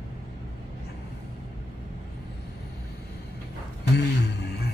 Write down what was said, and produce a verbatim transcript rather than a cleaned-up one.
음.